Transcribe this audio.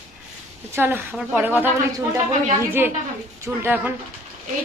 চলো আবার পরে কথা বলি। চুলটা পুরো ভিজে, চুলটা এখন।